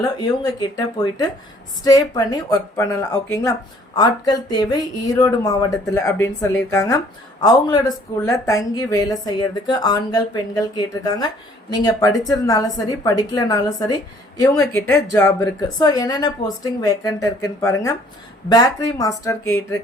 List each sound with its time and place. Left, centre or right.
0.0 s a woman's voice: centre
1.8 s a woman's voice: centre